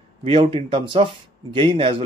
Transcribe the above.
V out in terms of gain as well.